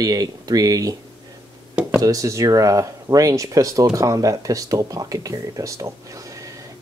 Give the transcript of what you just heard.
380. So this is your range pistol, combat pistol, pocket carry pistol.